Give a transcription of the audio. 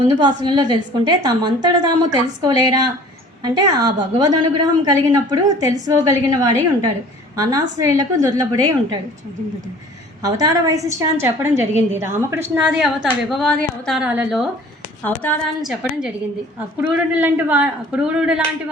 ముందు పాసురంలో తెలుసుకుంటే తమంతట తాము తెలుసుకోలేరా అంటే ఆ భగవద్ అనుగ్రహం కలిగినప్పుడు తెలుసుకోగలిగిన వాడే ఉంటాడు. అనాశ్రయులకు దుర్లభుడే ఉంటాడు. అవతార వైశిష్ట్యాన్ని చెప్పడం జరిగింది. రామకృష్ణాది విభవాది అవతారాలలో అవతారాలను చెప్పడం జరిగింది. అక్రూరుడు లాంటి.